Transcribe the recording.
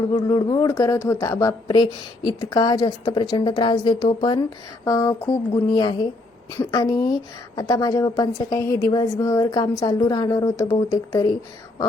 लुडबुड लुडबुड करत होता. बापरे, इतका जास्त प्रचंड त्रास देतो, पण खूप गुणी आहे. आणि आता माझ्या पप्पांचं काय हे दिवसभर काम चालू राहणार होतं बहुतेक तरी.